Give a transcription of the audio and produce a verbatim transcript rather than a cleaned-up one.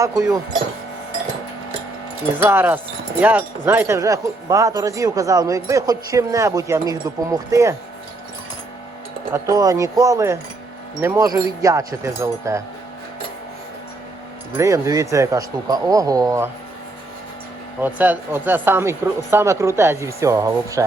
Дякую. І зараз, я, знаєте, вже ху- багато разів казав, ну якби хоч чим-небудь я міг допомогти, а то ніколи не можу віддячити за оте. Блін, дивіться, яка штука. Ого. Оце, оце саме, кру- саме круте зі всього, взагалі.